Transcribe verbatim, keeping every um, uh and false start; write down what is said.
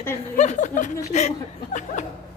Ten minutes lang na shawarma.